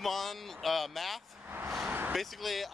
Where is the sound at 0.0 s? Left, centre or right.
Centre.